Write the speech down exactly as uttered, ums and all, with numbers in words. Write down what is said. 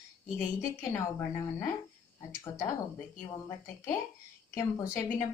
ಈಗ ಇದಕ್ಕೆ ನಾವು ಬಣ್ಣವನ್ನು ಹಚ್ಕೋತಾ ಹೋಗ್ಬೇಕು. ಈ ಒಂಬತ್ತಕ್ಕೆ ಕೆಂಪು ಸೆಬಿನ.